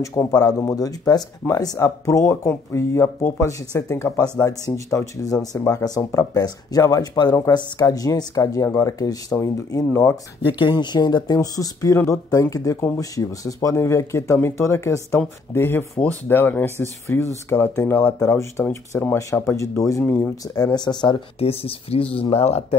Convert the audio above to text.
Comparado ao modelo de pesca, mas a proa e a popa você tem capacidade sim de estar utilizando essa embarcação para pesca. Já vai de padrão com essa escadinha agora que eles estão indo inox, e aqui a gente ainda tem um suspiro do tanque de combustível. Vocês podem ver aqui também toda a questão de reforço dela, né? Esses frisos que ela tem na lateral, justamente por ser uma chapa de 2 milímetros, é necessário ter esses frisos na lateral.